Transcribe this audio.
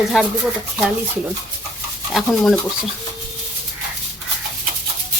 ঝাড় দিব তো খেয়ালই ছিল না, এখন মনে পড়ছে।